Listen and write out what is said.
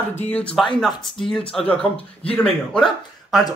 Deals, Weihnachtsdeals, also da kommt jede Menge, oder? Also,